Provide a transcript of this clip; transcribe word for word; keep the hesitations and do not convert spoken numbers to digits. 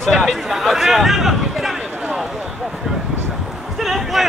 Step into that.